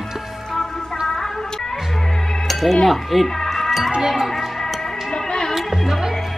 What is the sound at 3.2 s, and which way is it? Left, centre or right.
Music, centre.